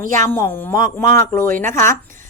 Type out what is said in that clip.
ยาหม่องมากๆเลยนะคะ